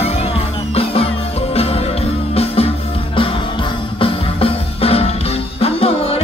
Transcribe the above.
Amore.